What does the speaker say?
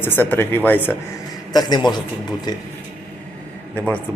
Все перегрівається. Так не може тут бути. Не може тут.